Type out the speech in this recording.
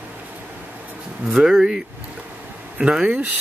Very nice.